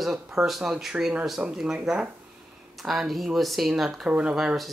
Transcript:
A personal trainer or something like that. And he was saying that coronavirus is